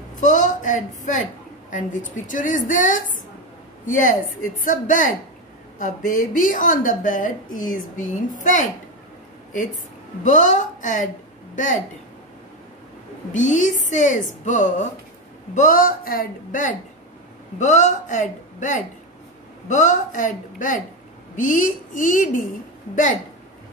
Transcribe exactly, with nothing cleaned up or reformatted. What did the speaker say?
F ed fed. And which picture is this? Yes, it's a bed. A baby on the bed is being fed. It's B ed bed. B says B, B ed bed, B ed bed, B ed bed, B E D bed.